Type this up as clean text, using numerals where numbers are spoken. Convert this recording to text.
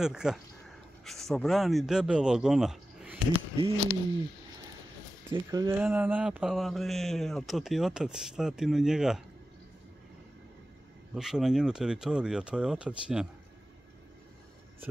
Što brani debelog ona. Kako ga je ona napala, bre, ali to ti je otac, šta ti na njega? Došao na njenu teritoriju, a to je otac njen.